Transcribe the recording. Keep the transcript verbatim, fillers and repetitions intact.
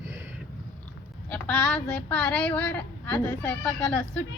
आज आहे पा रविवार, आज आहे स्वयंपाकाला सुट्टी.